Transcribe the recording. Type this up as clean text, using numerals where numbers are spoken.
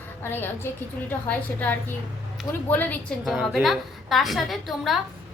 মানে যে খিচুড়িটা হয় সেটা আর কি উনি বলে দিচ্ছেন যে হবে না। তার সাথে তোমরা।